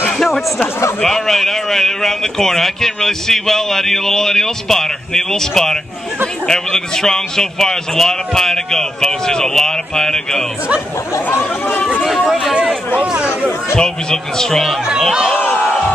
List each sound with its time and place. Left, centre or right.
0.2 s a man's voice: centre
11.2 s speech: left
12.0 s speech: centre
13.7 s a man's voice: centre